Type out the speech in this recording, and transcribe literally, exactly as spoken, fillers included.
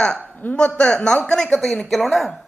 ಮೂವತ್ತ ನಾಲ್ಕನೇ ಕಥೆಯನ್ನು ಕೇಳೋಣ.